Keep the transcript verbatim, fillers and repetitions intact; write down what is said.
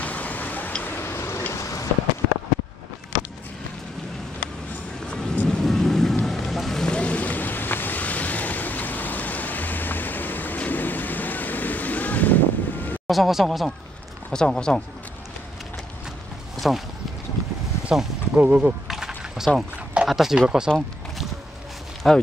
Kosong, kosong, kosong. Kosong, kosong. Kosong. Kosong. Go, go, go. Kosong. Atas juga kosong. Ayo.